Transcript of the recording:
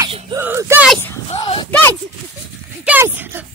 Guys! Guys! Guys!